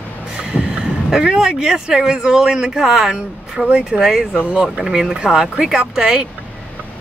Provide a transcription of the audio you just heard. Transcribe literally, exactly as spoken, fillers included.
I feel like yesterday was all in the car and probably today is a lot gonna be in the car. Quick update.